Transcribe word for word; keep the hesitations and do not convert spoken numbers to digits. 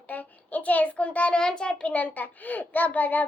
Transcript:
నేను చేసుకుంటాను అని చెప్పిందంట. గబగబా.